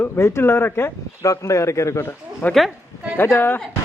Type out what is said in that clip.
Wait ഉള്ളവരൊക്കെ ഡോക്ടറിന്റെ കയറിക്കോട്ടെ. Okay, Tata.